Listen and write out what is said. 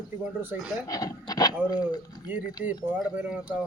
ಸಹಿತ ಅವರು ಈ ರೀತಿ ಪವಾಡ ಬಯಲುವಂಥ.